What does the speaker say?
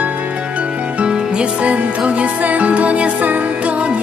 Nie sen, to nie sen, to nie sen, to nie.